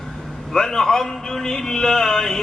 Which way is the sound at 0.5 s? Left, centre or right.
Centre.